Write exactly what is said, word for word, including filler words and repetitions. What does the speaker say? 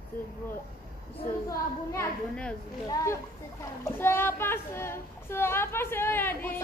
Să vă să abonează, da. Să apasă, să apasă aia de.